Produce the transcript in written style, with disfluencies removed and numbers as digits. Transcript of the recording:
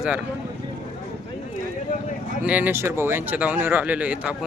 हजार. ज्ञानेश्वर भाऊ यांच्या दावणीवर आलेलो आहेत आपण.